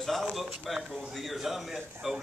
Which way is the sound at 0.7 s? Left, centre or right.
Centre.